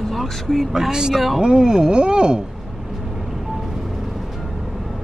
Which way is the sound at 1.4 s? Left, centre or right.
Right.